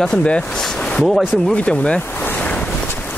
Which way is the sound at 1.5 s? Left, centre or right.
Left.